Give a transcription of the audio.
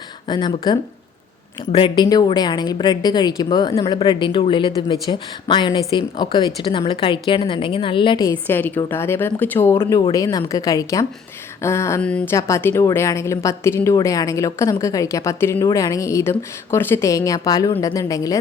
നമുക്ക് ബ്രെഡിന്റെ കൂടെയാണെങ്കിൽ ബ്രെഡ് കഴിക്കുമ്പോൾ നമ്മൾ ബ്രെഡിന്റെ ഉള്ളിൽ ഇതും വെച്ച് മയോണൈസും ഒക്കെ വെച്ചിട്ട് നമ്മൾ കഴിക്കുകയാണെന്നുണ്ടെങ്കിൽ നല്ല ടേസ്റ്റ് ആയിരിക്കും കേട്ടോ. അതേപോലെ നമുക്ക് ചോറിന്റെ കൂടെയും നമുക്ക് കഴിക്കാം. ചപ്പാത്തിന്റെ കൂടെ ആണെങ്കിലും പത്തിരിന്റെ കൂടെ ആണെങ്കിലും ഒക്കെ നമുക്ക് കഴിക്കാം. പത്തിരിന്റെ കൂടെ ആണെങ്കിൽ ഇതും കുറച്ച് തേങ്ങാപ്പാലും ഉണ്ടെന്നുണ്ടെങ്കിൽ.